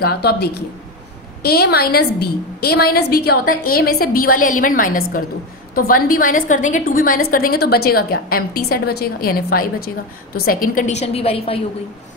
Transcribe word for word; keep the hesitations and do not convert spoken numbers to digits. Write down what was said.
तो आप देखिए A minus B, A minus B क्या होता है, ए में से बी वाले एलिमेंट माइनस कर दो, तो वन भी माइनस कर देंगे, to भी माइनस कर देंगे, तो बचेगा क्या, एम्प्टी सेट बचेगा, यानी फाइव बचेगा। तो सेकंड कंडीशन भी वेरीफाई हो गई।